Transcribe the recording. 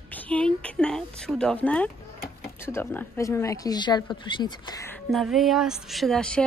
Piękne, cudowne. Cudowne. Weźmiemy jakiś żel pod prysznic na wyjazd, przyda się.